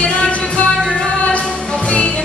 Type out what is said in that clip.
In our two-car garage, I'll be.